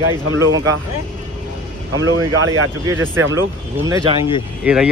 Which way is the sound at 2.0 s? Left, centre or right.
Right.